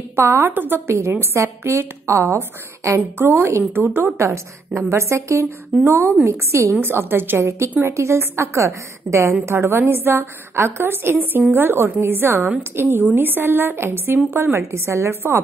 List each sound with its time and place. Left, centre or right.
0.1 s a woman's voice: right
0.5 s speech: right
1.2 s a woman's voice: right
3.2 s speech: right
4.2 s a woman's voice: right
7.4 s a woman's voice: right